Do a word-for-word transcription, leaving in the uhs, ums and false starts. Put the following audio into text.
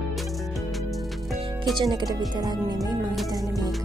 Kitchen එකට විතරක් නෙමෙයි, මං හිතන්නේ මේක.